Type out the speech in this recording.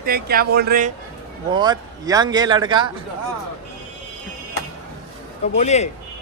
क्या बोल रहे, बहुत यंग है लड़का। तो बोलिए।